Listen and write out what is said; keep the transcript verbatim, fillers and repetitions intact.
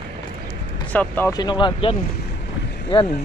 Shout out sa inyong lahat dyan. Yan.